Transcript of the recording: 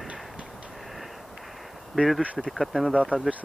Biri düştü, dikkatlerini dağıtabilirsin.